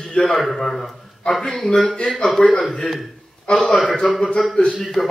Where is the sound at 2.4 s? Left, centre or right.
Centre.